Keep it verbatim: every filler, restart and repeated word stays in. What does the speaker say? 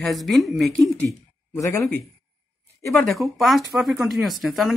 Has been making tea. বোঝা গেল কি? এবার দেখো, past perfect continuous tense, তার মানে।